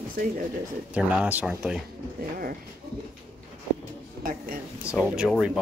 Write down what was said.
See though, does it? They're nice, aren't they? They are. Back then. It's old jewelry.